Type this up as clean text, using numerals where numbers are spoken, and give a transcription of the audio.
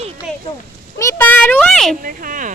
มีปลาด้วย เลยค่ะ